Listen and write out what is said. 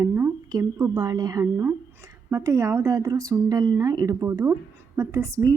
ಹಣ್ಣು, ಕೆಂಪು ಬಾಳೆಹಣ್ಣು ಮತ್ತು ಯಾವುದಾದ್ರೂ ಸುಂಡಲನ್ನ ಇಡ್ಬೋದು. ಮತ್ತು ಸ್ವೀಟ್.